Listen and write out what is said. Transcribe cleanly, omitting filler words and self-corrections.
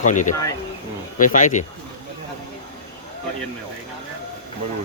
เขานี่ติ ไวไฟติ ก็เอ็นแบบไหน บ่รู้